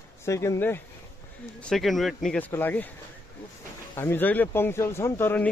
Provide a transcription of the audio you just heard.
Second day, second weight निकेशको लागि। हामी जहिले पङ्क्चुअल छौँ तर।